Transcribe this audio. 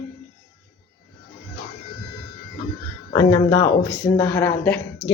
Annem daha ofisinde herhalde.